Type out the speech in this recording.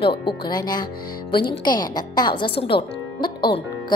Đội Ukraine với những kẻ đã tạo ra xung đột bất ổn.